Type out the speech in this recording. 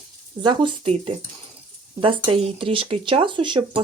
загустити. Дасте їй трішки часу, щоб